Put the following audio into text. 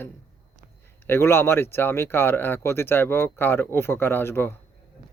এগুলো আমার ইচ্ছা, আমি কার ক্ষতি চাইবো, কার উপকার আসবো।